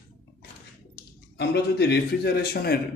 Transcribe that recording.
আমরা যদি রেফ্রিজারেশনের